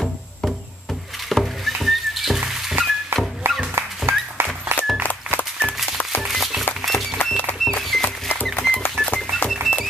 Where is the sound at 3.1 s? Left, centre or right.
Right.